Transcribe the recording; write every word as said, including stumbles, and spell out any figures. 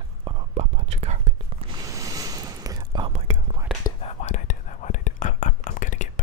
A, a bunch of garbage. Oh my god, why'd I do that? Why'd I do that? Why'd I do I, I'm, I'm gonna get